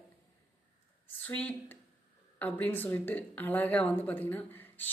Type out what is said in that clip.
Sweet அப்படின்னு சொல்லிட்டு அழகாக வந்து பார்த்திங்கன்னா.